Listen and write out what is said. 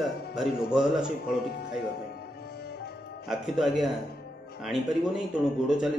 ଭାରି ଲୋଭ ହେଲା ସେ ଫଳଟିକୁ ଖାଇବା ପାଇଁ। ଆଖି ତ ଆଜ୍ଞା ଆଣିପାରିବନି, ତେଣୁ ଗୋଡ଼ ଚାଲି।